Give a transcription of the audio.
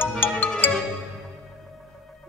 (no speech)